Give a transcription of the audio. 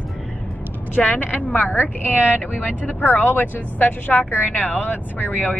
Jen and Mark, and we went to the Pearl, which is such a shocker, I know. That's where we always